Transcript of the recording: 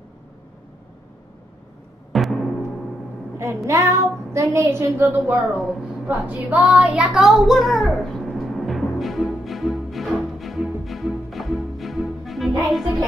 And now, the nations of the world, brought to you by Yakko Winner. United.